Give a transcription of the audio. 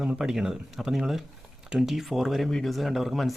നമ്മൾ പഠിക്കുന്നത്. അപ്പോൾ നിങ്ങൾ 24 വരെ വീഡിയോസ് കണ്ടവർക്ക്.